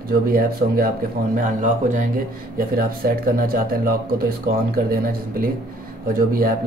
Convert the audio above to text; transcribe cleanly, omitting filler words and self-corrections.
जो भी ऐप्स होंगे आपके फ़ोन में अनलॉक हो जाएंगे। या फिर आप सेट करना चाहते हैं लॉक को तो इसको ऑन कर देना सिंपली, और जो भी ऐप।